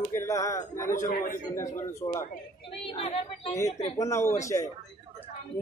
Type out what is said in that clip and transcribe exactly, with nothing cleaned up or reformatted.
केलेला हा ज्ञानेश्वर माऊली पुण्यस्मरण सोहळा हे त्रेपन्नावं वर्ष आहे.